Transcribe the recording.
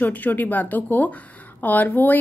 छोटी छोटी बातों को। और वो।